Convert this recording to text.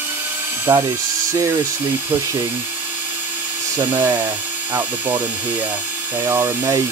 That is seriously pushing some air out the bottom here. They are amazing.